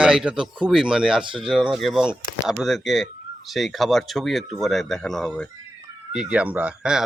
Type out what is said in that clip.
এটা তো খুবই মানে আশ্চর্যজনক, এবং আপনাদেরকে সেই খাবার ছবি একটু পরে দেখানো হবে কি কি আমরা। হ্যাঁ।